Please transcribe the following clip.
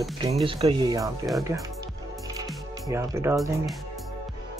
Spring इसका ये यहाँ पे आ गया, यहाँ पे डाल देंगे।